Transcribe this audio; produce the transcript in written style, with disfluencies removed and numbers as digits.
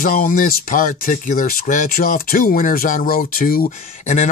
On this particular scratch off, 2 winners on row 2 and an